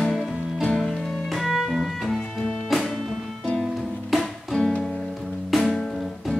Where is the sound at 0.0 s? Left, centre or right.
Centre.